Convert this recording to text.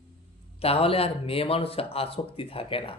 তাহলে আর মেয়ে মানুষের আসক্তি থাকে না।